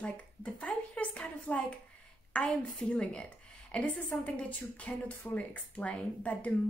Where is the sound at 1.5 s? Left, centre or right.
Left.